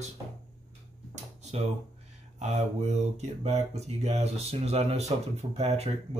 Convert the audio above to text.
So I will get back with you guys as soon as I know something from Patrick.